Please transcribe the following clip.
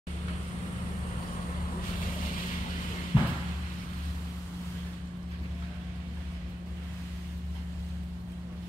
(no speech)